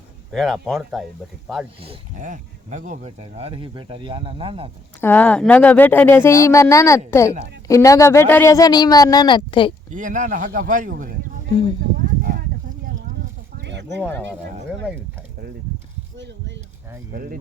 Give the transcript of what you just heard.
ભેળા ભણતા એ બધી પાર્ટીઓ. હે, નગો ભેટા, અરહી ભેટા, આના નાના હતા. હા, નગા ભેટારિયા છે ઈ મારા નાના જ થાય. ઈ નગા ભેટારિયા છે ને ઈ મારા નાના જ થાય. એ નાના હગા ભાઈઓ બધા. ગોવાળા વાળા વેવાયું થાય.